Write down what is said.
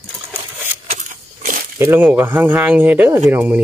เห็ดละโงกก็ห่างๆ ให้เด้อพี่น้องมื้อนี้